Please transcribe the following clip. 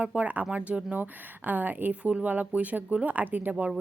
পর আমার জন্য এই ফুলওয়ালা পুঁইশাকগুলো আর 3টা বরবটি।